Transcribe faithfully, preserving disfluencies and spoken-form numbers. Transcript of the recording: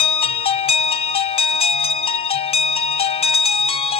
(no speech)